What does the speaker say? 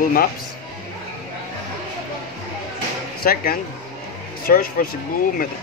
Maps. Second, search for Cebu.